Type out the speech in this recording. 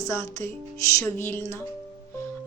Сказати, що вільна.